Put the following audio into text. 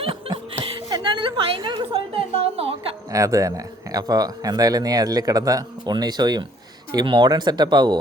എന്നാണെങ്കിലും final result എന്താവും നോക്കാം. അത് തന്നെ. അപ്പോൾ എന്തായാലും നീ അതിൽ കിടന്ന ഉണ്ണീശോയും ഈ മോഡേൺ സെറ്റപ്പ് ആവുമോ?